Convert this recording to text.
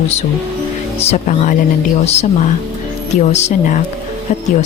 Lungsod. Sa pangalan ng Diyos Ama, Diyos Anak, at Diyos